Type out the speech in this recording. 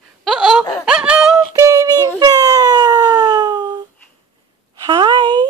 Uh-oh, uh-oh, baby fell. Hi.